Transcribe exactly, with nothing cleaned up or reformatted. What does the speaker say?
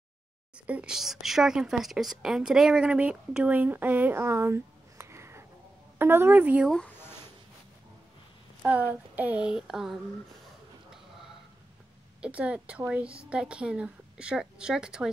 It's Shark Infestors, and today we're gonna be doing a um another review of a um it's a toys that can shark shark toys.